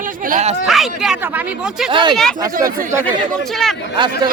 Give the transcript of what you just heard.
এই বেয়াদব, আমি বলছি ছবি নে। আস্তে, চুপ থাকেন। আমি বলছিলাম। আস্তে।